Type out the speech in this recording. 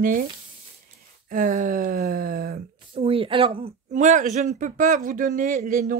Oui, alors moi, je ne peux pas vous donner les noms.